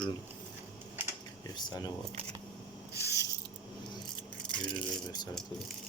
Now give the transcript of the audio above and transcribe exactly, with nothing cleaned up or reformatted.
Efsane bu. Yemin ediyorum efsane tadı.